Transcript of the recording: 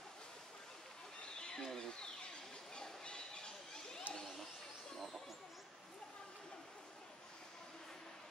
នេះ។